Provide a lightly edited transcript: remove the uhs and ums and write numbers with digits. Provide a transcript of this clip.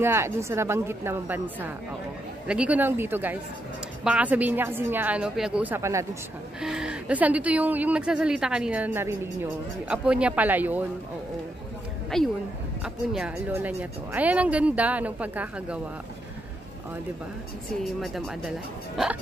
Nga, dun sa nabanggit na bansa. Oo. Lagi ko na lang dito, guys. Baka sabihin niya kasi niya, ano, pinag-uusapan natin siya. Tapos nandito yung nagsasalita kanina na narinig niyo. Apo niya pala yun. Oo. Ayun. Apo niya, lola niya to. Ayan, ang ganda ng pagkakagawa. O, di ba? Si Madam Adala.